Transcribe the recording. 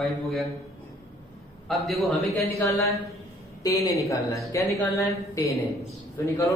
5 हो गया। अब देखो हमें क्या निकालना है, टेन ए निकालना है। क्या निकालना है, टेन ए। तो निकालो।